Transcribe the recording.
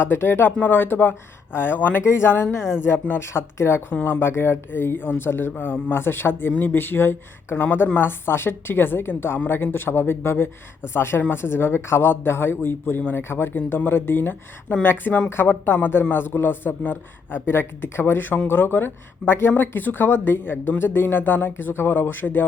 এটা আপনারা হয়তো বা অনেকেই জানেন যে আপনার সাতক্ষীরা, খুলনা, বাগেরহাট এই অঞ্চলের মাছের স্বাদ এমনি বেশি হয়। কারণ আমাদের মাছ চাষের ঠিক আছে, কিন্তু আমরা কিন্তু স্বাভাবিকভাবে চাষের মাছে যেভাবে খাবার দেওয়া হয় ওই পরিমাণে খাবার কিন্তু আমরা দিই না। ম্যাক্সিমাম খাবারটা আমাদের মাছগুলো হচ্ছে আপনার প্রাকৃতিক খাবারই সংগ্রহ করে। বাকি আমরা কিছু খাবার দিই, একদম যে দিই না তা না, কিছু খাবার অবশ্যই দেওয়া।